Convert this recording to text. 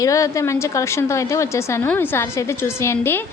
ఈరోజు అయితే మంచి కలెక్షన్తో అయితే వచ్చేసాను. ఈ సారీస్ అయితే చూసేయండి.